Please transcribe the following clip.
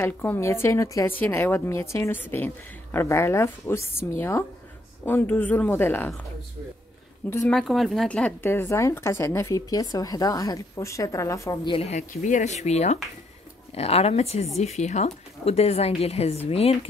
لكم 230 عوض 270، 4600. وندوزو لموديل آخر. ندوز معكم البنات لهاد ال design، بقات عندنا فيه pièce وحده. هاد ال pochette راه la forme ديالها كبيرة شوية، راه ما تهزي فيها، وال design ديالها زوين.